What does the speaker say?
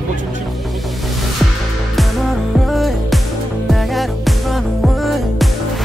I'm on a run, I gotta run away.